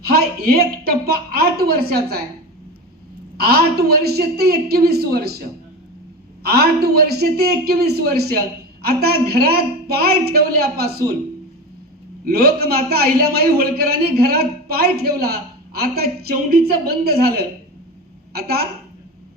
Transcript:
हा एक टप्पा 8 वर्षाचा आहे. 8 वर्ष ते 21 वर्ष, 8 वर्ष ते 21 वर्ष. आता घरात पाय ठेवल्यापासून, लोकमाता अहिल्याबाई होळकरांनी घरात पाय ठेवला, आता चौंडीचं बंद झालं. आता.